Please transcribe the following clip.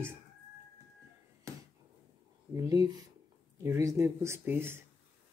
You leave a reasonable space.